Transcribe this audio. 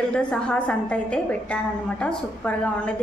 సహా సంత అయితే పెట్టాను అనమాట. సూపర్గా ఉండేది.